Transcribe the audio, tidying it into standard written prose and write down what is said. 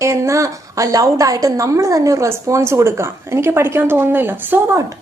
എന്ന് ലൗഡായിട്ട് നമ്മൾ തന്നെ ഒരു റെസ്പോൺസ് കൊടുക്കുക. എനിക്ക് പഠിക്കാൻ തോന്നുന്നില്ല, സോ what?